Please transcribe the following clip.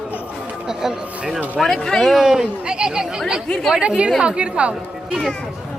পরে খাই। ওইটা ক্ষীর খাও, ক্ষীর খাও। ঠিক আছে।